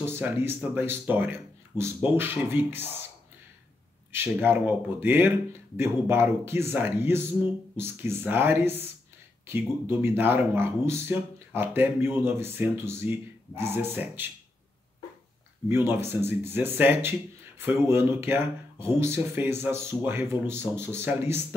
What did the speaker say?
Socialista da história, os bolcheviques. Chegaram ao poder, derrubaram o czarismo, os czares que dominaram a Rússia até 1917. 1917 foi o ano que a Rússia fez a sua Revolução Socialista.